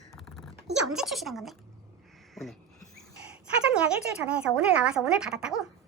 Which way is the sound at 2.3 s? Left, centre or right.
Centre.